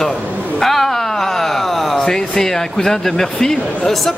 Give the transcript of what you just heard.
Ah, c'est un cousin de Murphy? Ça.